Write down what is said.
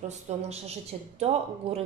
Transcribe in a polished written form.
Prostu nasze życie do góry.